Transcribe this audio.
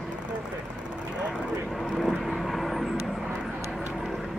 Perfect. All three.